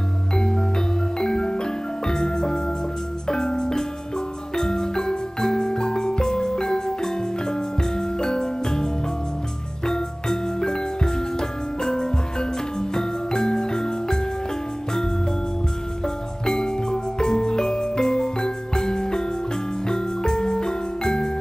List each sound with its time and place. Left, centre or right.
0.4 s music: centre
16.4 s music: centre